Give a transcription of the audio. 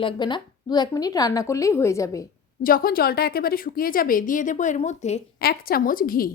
লাগবে না, 2-1 মিনিট রান্না করলেই হয়ে যাবে। যখন জলটা একেবারে শুকিয়ে যাবে দিয়ে দেবো এর মধ্যে 1 চামচ ঘি।